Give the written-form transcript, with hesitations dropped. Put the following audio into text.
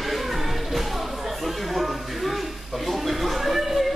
Ну ты воду выпьешь, потом пойдешь.